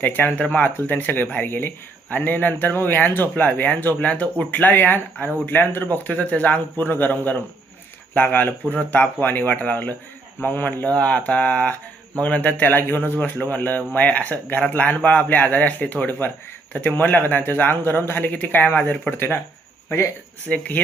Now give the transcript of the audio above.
त्याच्यानंतर मग अतुल त्यांनी सगळे बाहेर गेले आणि नंतर मग विहान झोपला. विहान झोपल्यानंतर उठला विहान आणि उठल्यानंतर बघतोय तर त्याचं अंग पूर्ण गरम गरम लागायलं, पूर्ण ताप वाणी वाटायला लागलं. मग म्हणलं आता, मग नंतर त्याला घेऊनच बसलो. म्हणलं मग असं घरात लहान बाळ आपले आजारी असले थोडेफार तर ते मन लागत नाही. त्याचं अंग गरम झालं की ते कायम आजारी पडते ना, म्हणजे एक हे.